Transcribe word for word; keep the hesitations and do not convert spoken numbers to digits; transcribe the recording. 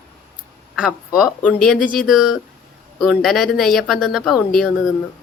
അപ്പോൾ ഉണ്ടി എന്ത് ചെയ്തു? ഉണ്ടനൊരു നെയ്യപ്പം തിന്നപ്പോൾ ഉണ്ടി ഒന്ന് തിന്നു.